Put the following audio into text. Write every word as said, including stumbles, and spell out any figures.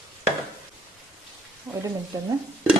ഒരു മിനിറ്റ് ഒന്ന്.